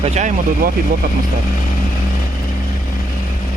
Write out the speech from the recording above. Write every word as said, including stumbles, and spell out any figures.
Качаємо до двох і двох атмосфер.